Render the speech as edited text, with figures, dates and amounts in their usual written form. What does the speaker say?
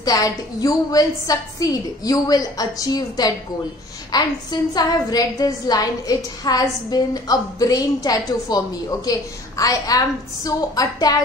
That you will succeed, you will achieve that goal. And since I have read this line, it has been a brain tattoo for me. Okay, I am so attached.